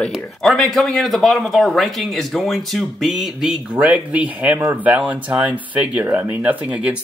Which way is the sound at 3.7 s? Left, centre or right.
Centre.